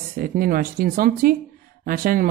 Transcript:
22 سنتي عشان.